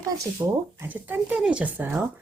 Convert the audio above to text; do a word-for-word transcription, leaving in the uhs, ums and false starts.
짧아지고 아주 단단해졌어요.